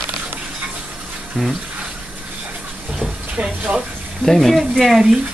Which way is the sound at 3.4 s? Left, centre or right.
Right.